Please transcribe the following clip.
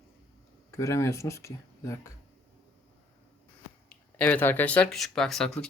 Göremiyorsunuz ki. Bir dakika. Evet arkadaşlar, küçük bir aksaklık.